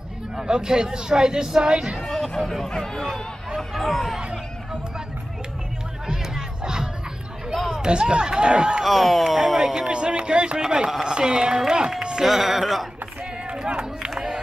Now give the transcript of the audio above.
Okay, let's try this side. Let's go. Oh. All right, give her some encouragement, everybody. Sarah, Sarah.